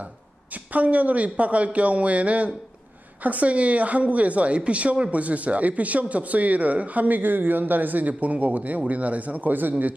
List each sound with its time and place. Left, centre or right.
0.7 s a woman's voice: right